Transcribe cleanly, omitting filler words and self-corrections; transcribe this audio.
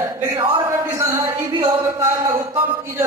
लेकिन और कंडीशन है, ये भी हो सकता है लघुत्तम।